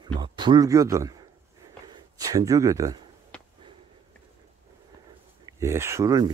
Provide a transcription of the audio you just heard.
뭐 불교든 천주교든 예수를.